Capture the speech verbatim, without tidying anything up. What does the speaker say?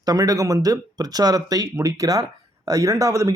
தமிழகம் வந்து பிரச்சாரத்தை முடிக்கிறார். இரண்டாவது மிக.